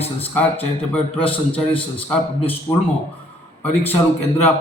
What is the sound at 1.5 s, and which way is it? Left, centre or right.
Speech, left.